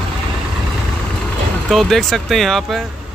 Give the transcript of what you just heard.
तो देख सकते हैं यहाँ पे।